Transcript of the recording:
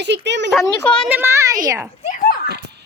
Там нікого немає.